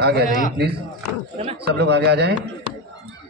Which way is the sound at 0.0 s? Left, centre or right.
Right.